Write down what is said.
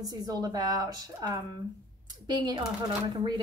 Is all about being, oh, hold on, I can read